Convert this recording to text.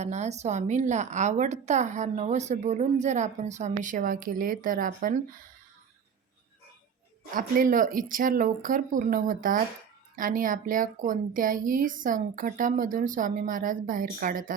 स्वामींना आवडता हा नवस बोलून जर आपण स्वामी सेवा केले तर आपण आपले इच्छा लवकर पूर्ण होतात आणि आपल्या कोणत्याही संकटामधून स्वामी महाराज बाहेर काढत.